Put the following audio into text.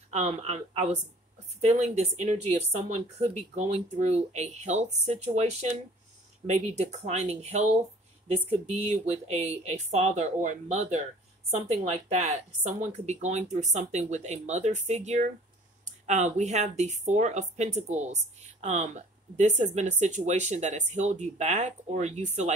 I was feeling this energy of someone could be going through a health situation, maybe declining health. This could be with a father or a mother, something like that. Someone could be going through something with a mother figure. We have the Four of Pentacles. This has been a situation that has held you back, or you feel like